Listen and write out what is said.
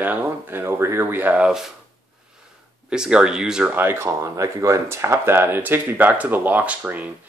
Down, and over here we have basically our user icon. I can go ahead and tap that, and it takes me back to the lock screen.